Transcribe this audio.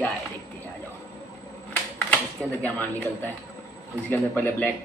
क्या है देखते हैं, आ जाओ। इसके अंदर क्या माल निकलता है। इसके अंदर पहले ब्लैक।